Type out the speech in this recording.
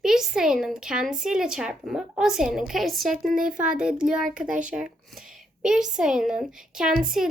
Bir sayının kendisiyle çarpımı o sayının karesi şeklinde ifade ediliyor arkadaşlar. Bir sayının kendisiyle